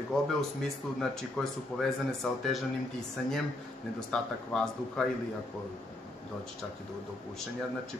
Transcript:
Tegobe u smislu, znači, koje su povezane sa otežanim disanjem, nedostatak vazduha ili ako dođe čak i do gušenja, znači.